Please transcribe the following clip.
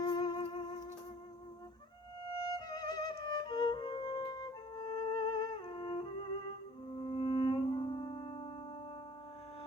(no speech)